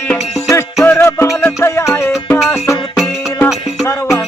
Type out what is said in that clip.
Sister बालतया एका संगतीला सर्वांना.